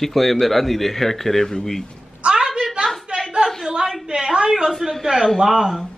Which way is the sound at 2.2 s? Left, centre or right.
Right.